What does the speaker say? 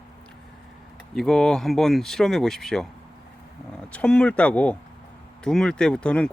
이거 한번 실험해 보십시오. 첫물 따고 두물 때부터는.